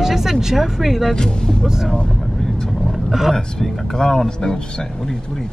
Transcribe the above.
She said Jeffrey. Like, what's What are you talking about? Go ahead, speak, because I don't understand what you're saying. What are you?